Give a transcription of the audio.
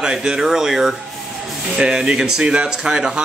I did earlier, and you can see that's kind of